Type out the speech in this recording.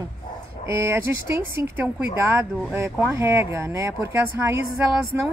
A gente tem sim que ter um cuidado com a rega, né? Porque as raízes elas não